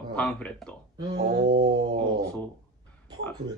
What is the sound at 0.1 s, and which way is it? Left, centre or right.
Speech, centre.